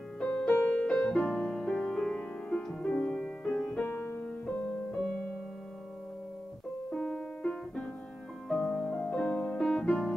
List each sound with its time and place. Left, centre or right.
0.2 s music: centre
4.0 s music: left
4.9 s music: centre
6.9 s music: centre
9.6 s music: centre
9.8 s music: centre